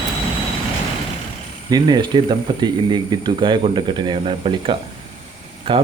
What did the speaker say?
ನಿನ್ನೆಯಷ್ಟೇ ದಂಪತಿ ಇಲ್ಲಿ ಬಿದ್ದು ಗಾಯಗೊಂಡ ಘಟನೆಯ ಬಳಿಕ ಕಾರು.